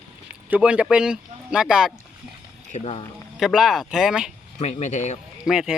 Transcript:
ชุดบนจะเป็นหน้ากาก Kevlar Kevlar แท้ไหม ไม่แท้ครับ ไม่แท้